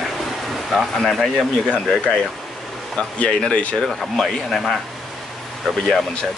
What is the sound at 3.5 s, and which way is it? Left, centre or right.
Speech, left.